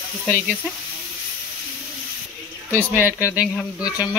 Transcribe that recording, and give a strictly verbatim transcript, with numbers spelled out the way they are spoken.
इस तरीके से। तो इसमें ऐड कर देंगे हम दो चम्मच।